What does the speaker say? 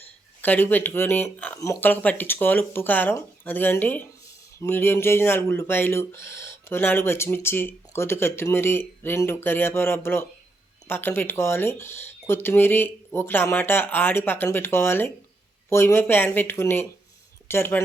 కడిగి పెట్టుకొని ముక్కలకు పట్టించుకోవాలి. ఉప్పు కారం అదిగండి. మీడియం సైజు 4 ఉల్లిపాయలు, 4 పచ్చిమిర్చి, కొద్ది కొత్తిమీర, 2 కరివేపాకు రబ్బలు పక్కన పెట్టుకోవాలి. కొత్తిమీర ఒక టమాటా ఆడి పక్కన పెట్టుకోవాలి. పొయ్యి మీద ప్యాన్ పెట్టుకుని సరిపడిన.